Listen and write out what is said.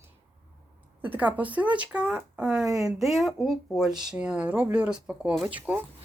Це така посилочка, де у Польщі. Роблю розпаковочку.